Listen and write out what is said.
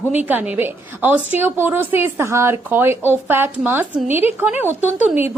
ভূমিকা নেবে। অস্টিওপোরোসিস, হাড় ক্ষয় ও ফ্যাট মাস নিরীক্ষণে অত্যন্ত নির্ভর।